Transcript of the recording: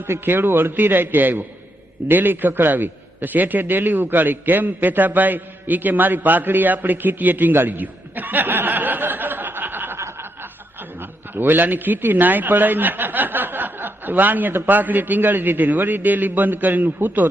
ખેડૂ અડધી રાતે આવ્યો, ડેલી ખખડાવી તો શેઠે ડેલી ઉકાળી. કેમ પેથાભાઈ? એ કે મારી પાકડી આપણી ખીતીએ ટીંગાળી ગયું. ઓલાની ખીતી નાય પડાય ને. વાણીએ તો પાકડી ટીંગાળી દીધી ને વળી ડેલી બંધ કરીને હૂતો.